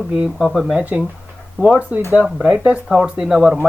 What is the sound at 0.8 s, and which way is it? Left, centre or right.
Speech, centre.